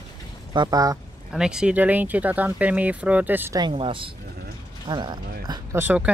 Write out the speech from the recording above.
Papa, en ik zie de lijntje dat dan per mevrouw de streng was. En dat zou.